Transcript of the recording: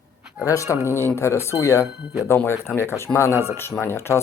Reszta mnie nie interesuje. Wiadomo, jak tam jakaś mana, zatrzymania czasu.